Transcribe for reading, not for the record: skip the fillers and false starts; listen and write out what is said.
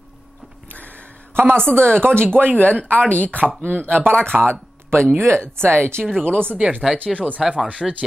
哈马斯的高级官员阿里巴拉卡本月在今日俄罗斯电视台接受采访时。